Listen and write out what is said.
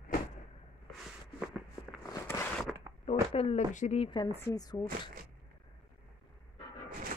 Total luxury fancy suit.